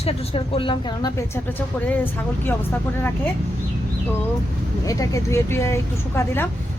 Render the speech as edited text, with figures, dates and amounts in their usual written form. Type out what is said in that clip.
পরিষ্কার টরিষ্কার করলাম, কেননা পেছাব টেছাব করে ছাগল কি অবস্থা করে রাখে। তো এটাকে ধুয়ে টুয়ে একটু শুকা দিলাম।